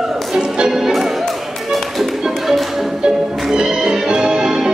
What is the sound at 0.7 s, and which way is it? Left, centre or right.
Music, centre.